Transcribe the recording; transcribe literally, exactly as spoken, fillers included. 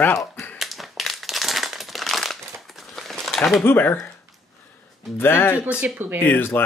Out. Cowboy Pooh Bear. That duplicate Pooh Bear. Is last.